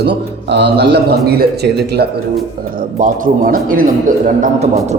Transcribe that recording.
നല്ല ഭംഗിയിൽ ചെയ്തിട്ടുള്ള ഒരു ബാത്റൂമാണ്. ഇനി നമുക്ക് രണ്ടാമത്തെ ബാത്റൂം.